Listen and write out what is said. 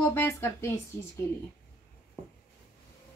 बहस करते हैं इस चीज के लिए।